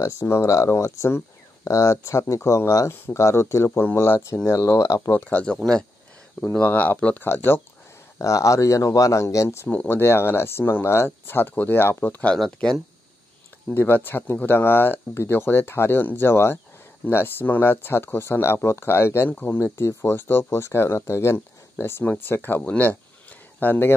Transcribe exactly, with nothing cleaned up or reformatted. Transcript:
Na·simang ra·rongachim chatniko anga Garo Teer Formula channel-o upload ka·jokne. Uno anga upload ka·jok. Aro ianoba nanggenchim ong·ode anga na·simangna chat kode upload ka·e on·atgen. Diba chatniko anga video kode tarie on·jawa. Na·simangna chat kosan upload ka·aigen, community post-o post ka·e on·ataigen. Na·simang check ka·bone. Andege.